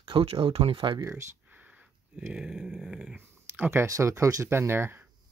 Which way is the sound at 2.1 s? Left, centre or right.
Right.